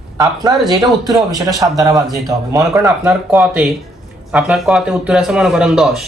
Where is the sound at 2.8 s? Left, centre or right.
Centre.